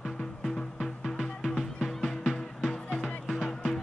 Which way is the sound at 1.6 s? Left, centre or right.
Centre.